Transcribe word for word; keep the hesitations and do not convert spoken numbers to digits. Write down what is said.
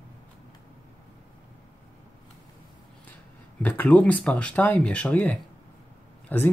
בכלוב מספר שתיים יש אריה. אז אם